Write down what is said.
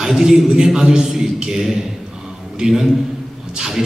아이들이 은혜 받을 수 있게 우리는 자리를.